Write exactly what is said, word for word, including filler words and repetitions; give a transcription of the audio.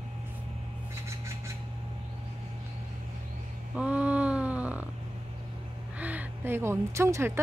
아, 나 이거 엄청 잘 따.